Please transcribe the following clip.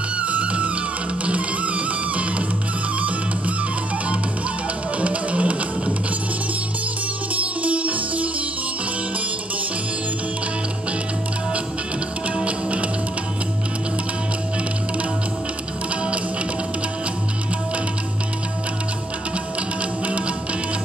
(no speech)